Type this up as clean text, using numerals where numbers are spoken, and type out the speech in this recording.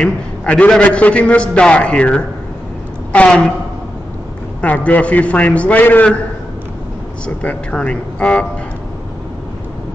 I do that by clicking this dot here. I'll go a few frames later, set that turning up.